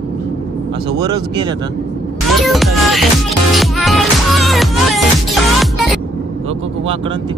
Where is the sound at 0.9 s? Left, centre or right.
Centre.